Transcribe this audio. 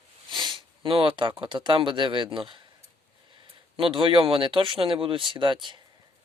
Ну, отак от, а там буде видно. Ну, двоєм вони точно не будуть сідати.